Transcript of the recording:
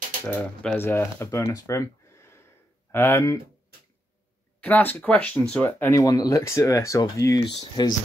So there's a bonus for him. Can I ask a question to anyone that looks at this or views his